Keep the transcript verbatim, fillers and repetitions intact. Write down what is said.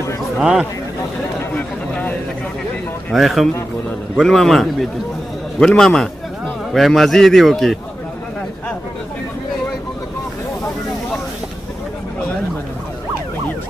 ها آی خم ګل ماما، ګل ماما وای مازی دی وکي.